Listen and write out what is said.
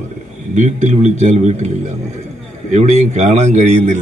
പറയും. വീട്ടിൽ വിളിച്ചാൽ വീട്ടിലില്ല എന്ന് പറയും. എവിടെയും കാണാൻ കഴിയുന്നില്ല.